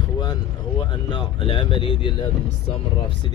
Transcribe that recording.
اخوان هو ان العملية ديال الهدم مستمرة في سيدي.